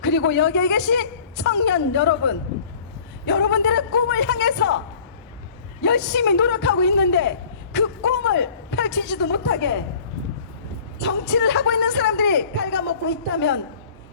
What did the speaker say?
그리고 여기에 계신 청년 여러분, 여러분들의 꿈을 향해서 열심히 노력하고 있는데 그 꿈을 펼치지도 못하게 정치를 하고 있는 사람들이 갉아먹고 있다면.